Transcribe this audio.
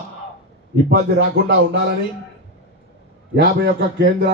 ఇబ్బంది రాకుండా ఉండాలని 51 కేంద్రాలు.